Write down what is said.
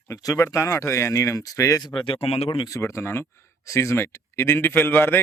మీకు చూపెడతాను. అటు నేను స్ప్రే చేసి ప్రతి ఒక్క మందు కూడా మీకు చూపెడుతున్నాను. సీజ్మైట్ ఇది ఇండిఫెల్ వారిదే.